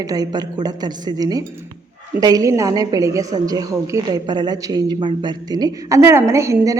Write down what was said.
Diaper ಕೂಡ ತರಿಸಿದ್ದೀನಿ. Daily ನಾನೇ ಬೆಳಿಗ್ಗೆ ಸಂಜೆ ಹೋಗಿ ಡೈಪರೆಲ್ಲ ಚೇಂಜ್ ಮಾಡಿ ಬರ್ತೀನಿ. ಅಂದರೆ ನಮ್ಮನೆ ಹಿಂದೆನೇ.